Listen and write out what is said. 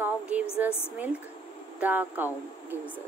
Cow gives us milk, the cow gives us.